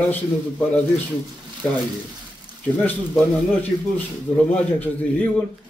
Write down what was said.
Πράσινο του παραδείσου κάλλι. Και μες στους μπανανόκηπους δρομάκια ξετυλίγουν.